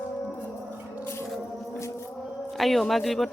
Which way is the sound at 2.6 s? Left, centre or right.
Centre.